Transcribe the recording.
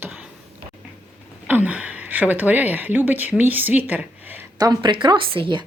Ана, що витворяє? Любить мій світер. Там прикраси є.